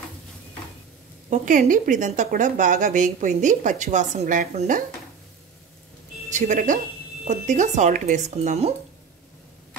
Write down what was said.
Okay అండి, ఇప్పుడు ఇదంతా కూడా బాగా వేగిపోయింది, పచ్చివాసన లేకుండా. చివరగా కొద్దిగా సాల్ట్ వేసుకుందాము.